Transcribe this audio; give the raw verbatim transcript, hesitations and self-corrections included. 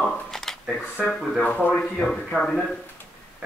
Except with the authority of the Cabinet.